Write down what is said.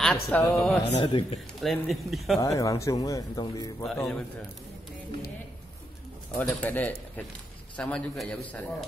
Atos. Lain dia. Ayo langsung we, entong dipotong. Oh, iya betul. Oh, DPD sama juga ya besar ya.